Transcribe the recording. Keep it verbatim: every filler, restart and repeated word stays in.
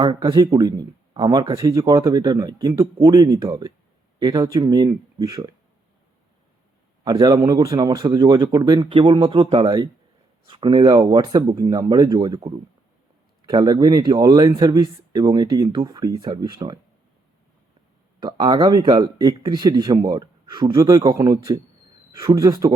কাছেই করিয়ে নিন। আমার কাছেই যে করাতে হবে এটা নয়, কিন্তু করিয়ে নিতে হবে, এটা হচ্ছে মেন বিষয়। আর যারা মনে করছেন আমার সাথে যোগাযোগ করবেন, কেবলমাত্র তারাই স্ক্রিনে দেওয়া হোয়াটসঅ্যাপ বুকিং নাম্বারে যোগাযোগ করুন। খেয়াল রাখবেন, এটি অনলাইন সার্ভিস এবং এটি কিন্তু ফ্রি সার্ভিস নয়। তো আগামীকাল একত্রিশে ডিসেম্বর সূর্যোদয় কখন হচ্ছে, সূর্যাস্ত?